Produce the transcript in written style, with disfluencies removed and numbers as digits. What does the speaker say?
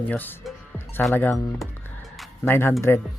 Munoz sa halagang 900.